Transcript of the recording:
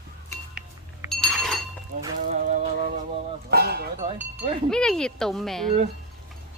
ว้าวว้าวว้าวว้าวว้าวว้าวถอยถอยถอย มีแต่ขีดตุ่มแหม่ เออ